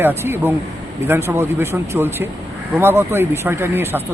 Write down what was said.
আছি এবং বিধানসভা অধিবেশন চলছে। ক্রমাগত এই বিষয়টা নিয়ে স্বাস্থ্য।